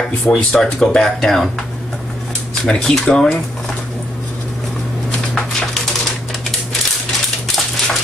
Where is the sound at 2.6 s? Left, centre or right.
Centre.